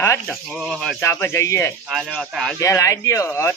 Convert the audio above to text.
હા જ ને. ઓહો. તો આપણે જઈએ. હાલ અત્યારે હાલ. બે લાવી દો. હવે.